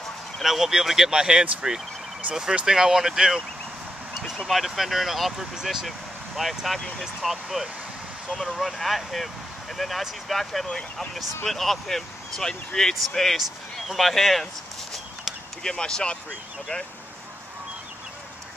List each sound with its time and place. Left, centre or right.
0.4 s speech: centre
4.5 s speech: centre
10.7 s speech: centre
11.4 s speech: centre
15.6 s speech: centre